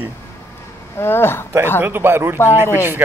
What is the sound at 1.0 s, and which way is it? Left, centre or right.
Speech, left.